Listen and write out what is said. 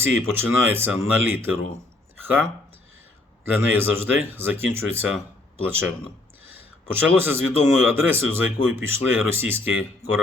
Починається на літеру Х, для неї завжди закінчується плачевно. Почалося з відомою адресою, за якою пішли російські кораблі.